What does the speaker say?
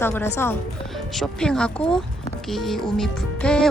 그래서 쇼핑하고 여기 우미 뷔페.